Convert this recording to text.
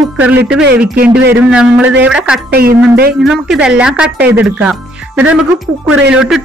കുക്കറിലിട്ട് വേവിക്കേണ്ടി വരും. നമ്മളിത് ഇവിടെ കട്ട് ചെയ്യുന്നുണ്ട്. ഇനി നമുക്കിതെല്ലാം കട്ട് ചെയ്തെടുക്കാം. എന്നിട്ട് നമുക്ക് കുക്കറിലോട്ട്.